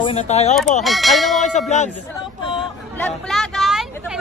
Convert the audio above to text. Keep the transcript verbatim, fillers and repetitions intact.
Uwi na tayo. Opo, hi, hi naman kayo sa vlog. Hello po. Vlog-vlogan.